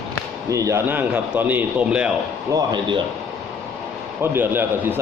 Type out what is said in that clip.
นี่ยานางครับ ตอนนี้ต้มแล้ว รอให้เดือด พอเดือดแล้วก็สิใส่